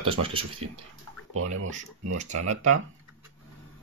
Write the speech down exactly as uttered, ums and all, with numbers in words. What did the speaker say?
Es más que suficiente. Ponemos nuestra nata.